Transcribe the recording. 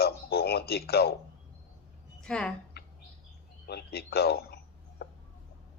โค้งวันที่ 9 ค่ะ วันที่ 9